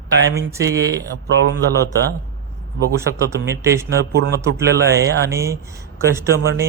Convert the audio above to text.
टायमिंगचे problem झाला होता. बघू शकता तुम्ही, टेस्टनर पूर्ण तुटलेला आहे आणि कस्टमरने.